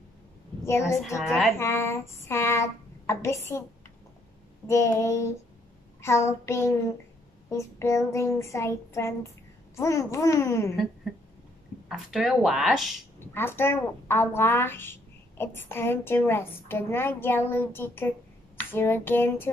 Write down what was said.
Yellow Digger has had a busy day helping his building site friends. Vroom, vroom. After a wash. After a wash, it's time to rest. Good night, Yellow Digger. See you again tomorrow.